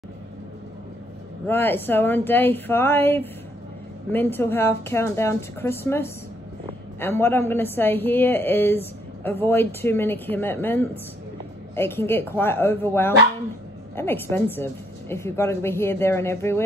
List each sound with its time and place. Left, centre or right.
1.5 s a woman's voice: centre